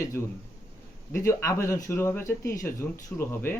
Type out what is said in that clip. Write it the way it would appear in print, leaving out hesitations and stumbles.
June. দ্বিতীয় আবেদন শুরু হবে হচ্ছে 30শে জুন শুরু হবে।